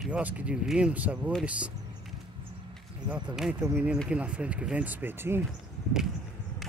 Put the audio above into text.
Quiosque Divino, sabores. Legal também, tem um menino aqui na frente que vende espetinho.